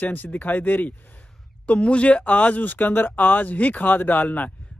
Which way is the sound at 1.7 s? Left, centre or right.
Left.